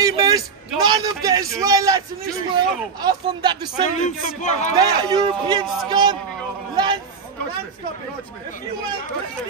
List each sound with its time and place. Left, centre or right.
0.0 s a sound: centre
0.7 s a man's voice: centre
4.0 s speech: left
4.7 s a man's voice: centre